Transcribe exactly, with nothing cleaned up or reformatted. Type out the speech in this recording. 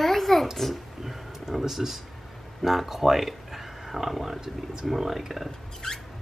Present. Well, this is not quite how I want it to be. It's more like a...